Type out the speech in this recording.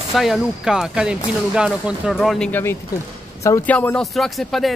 Saia Lucca, Cadempino Lugano contro Rolling Aventicum. Salutiamo il nostro Axel Padella.